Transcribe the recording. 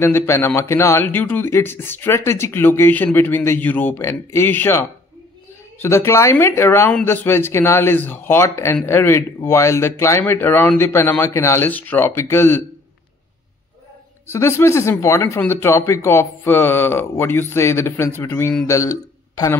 Than the Panama Canal due to its strategic location between the Europe and Asia. So the climate around the Suez Canal is hot and arid, while the climate around the Panama Canal is tropical. So this much is important from the topic of what do you say, the difference between the Panama